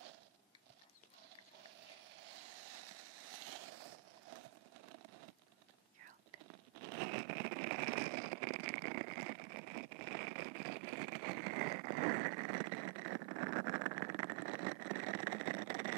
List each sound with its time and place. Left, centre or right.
1.8 s vehicle: right
6.0 s whispering: right